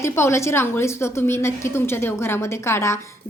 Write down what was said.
पावलाची रांगोळीसुद्धा तुम्ही नक्की तुमच्या देवघरामध्ये काढा.